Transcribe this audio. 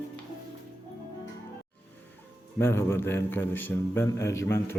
Merhaba değerli kardeşlerim, ben Ercüment.